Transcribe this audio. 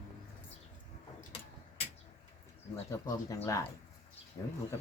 มันว่าเธอพร้อมจังหลาย เดี๋ยวมันก็